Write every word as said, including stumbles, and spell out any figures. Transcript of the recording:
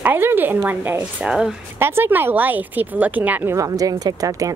I learned it in one day, so that's like my life, people looking at me while I'm doing TikTok dance.